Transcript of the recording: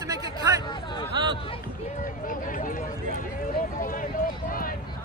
Make a cut. Up.